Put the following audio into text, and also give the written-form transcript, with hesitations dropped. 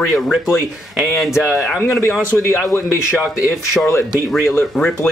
Ripley, and I'm going to be honest with you, I wouldn't be shocked if Charlotte beat Rhea Ripley.